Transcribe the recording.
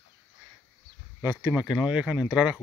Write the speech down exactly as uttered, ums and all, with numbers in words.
Lástima que no dejan entrar a jugar.